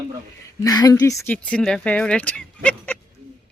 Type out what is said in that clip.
90s കിഡ്സിന്റെ favourite.